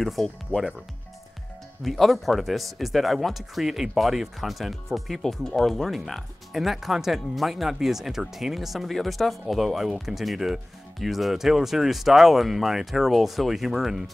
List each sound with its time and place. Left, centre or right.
0.0 s speech: centre
0.5 s speech: left
1.8 s speech: centre